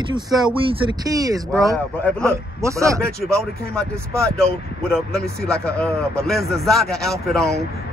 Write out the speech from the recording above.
You sell weed to the kids, bro. Wow, bro. Hey, but look, what's up? I bet you if I would have came out this spot though with a, let me see, like a Balenciaga outfit on,